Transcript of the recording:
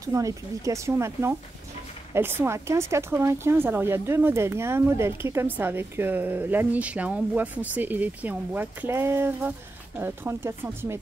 Dans les publications maintenant. Elles sont à 15,95 €. Alors il y a deux modèles. Il y a un modèle qui est comme ça avec la niche là en bois foncé et les pieds en bois clair, 34 cm.